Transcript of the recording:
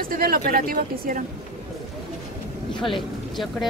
Usted del operativo que hicieron? Híjole, yo creo.